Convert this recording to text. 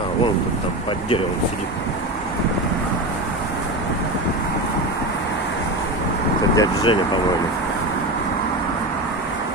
А, вон тут там под деревом сидит. Это дядя Женя, по-моему.